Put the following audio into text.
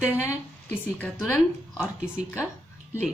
हैं, किसी का तुरंत और किसी का लेट।